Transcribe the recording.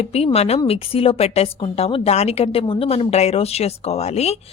మనం మిక్సీలో పెట్టేసుకుంటాము. దానికంటే ముందు మనం డ్రై రోస్ట్ చేసుకోవాలి.